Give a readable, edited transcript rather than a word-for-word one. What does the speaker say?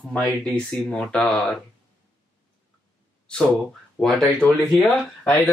my DC motor. So what I told you here, either